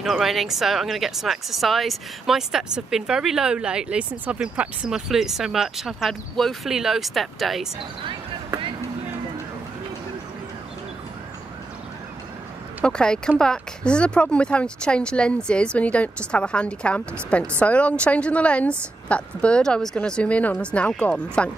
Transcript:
Not raining, so I'm going to get some exercise. My steps have been very low lately since I've been practicing my flute so much. I've had woefully low step days. Okay, come back. This is a problem with having to change lenses when you don't just have a handycam. I've spent so long changing the lens that the bird I was going to zoom in on is now gone. Thank